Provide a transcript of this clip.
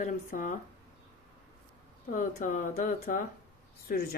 Sarımsağı dağıta dağıta süreceğim.